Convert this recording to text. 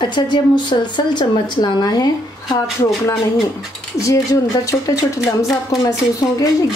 अच्छा जी, अब मुसलसल चम्मच चलाना है, हाथ रोकना नहीं। ये जो अंदर छोटे छोटे लम्स आपको महसूस होंगे ये।